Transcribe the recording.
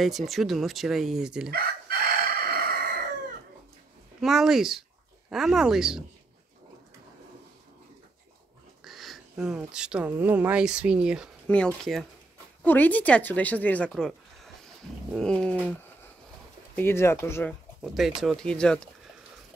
Этим чудом мы вчера ездили. Малыш, а малыш? Вот что, ну, мои свиньи мелкие. Куры, идите отсюда, я сейчас дверь закрою. Едят уже. Вот эти вот едят.